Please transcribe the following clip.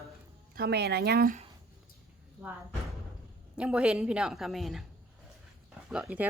ถ้าแม่นะยัง หวาน ยังบ่เห็นพี่น้องถ้าแม่นะ เลาะอยู่แถว